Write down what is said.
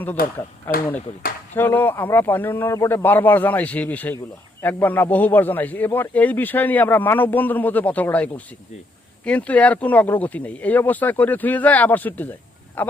দরকার আমি মনে করি। সে হলো আমরা পানি উন্নয়ন বোর্ডে বারবার জানাইছি এই বিষয়গুলো, একবার না বহুবার জানাইছি। এবার এই বিষয় নিয়ে আমরা মানববন্ধনের মধ্যে পথ লড়াই করছি, কিন্তু এর কোনো অগ্রগতি নেই। এই অবস্থায় করে থুয়ে যায়, আবার ছুটতে যায়। আবার।